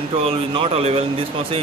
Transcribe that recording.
Control is not available in this machine.